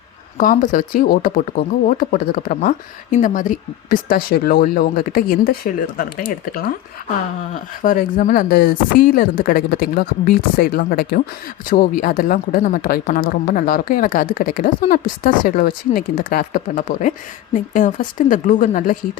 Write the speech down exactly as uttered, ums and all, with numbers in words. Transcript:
காம்பஸை வச்சு ஓட்டை போட்டுக்கோங்க. ஓட்டை போட்டதுக்கப்புறமா இந்த மாதிரி பிஸ்தா ஷெல்லோ இல்லை உங்ககிட்ட எந்த ஷெல் இருந்தாலுமே எடுத்துக்கலாம். ஃபார் எக்ஸாம்பிள் அந்த சீல இருந்து கிடைக்கும் பார்த்தீங்களா, பீச் சைட்லாம் கிடைக்கும் சோவி, அதெல்லாம் கூட நம்ம ட்ரை பண்ணலாம், ரொம்ப நல்லாயிருக்கும். எனக்கு அது கிடைக்கல. ஸோ நான் பிஸ்தா ஷெல்லை வச்சு இன்றைக்கி இந்த கிராஃப்ட்டை பண்ண போகிறேன். ஃபஸ்ட்டு இந்த க்ளூகன் நல்லா ஹீட்.